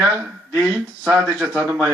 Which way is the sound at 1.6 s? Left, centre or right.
Right.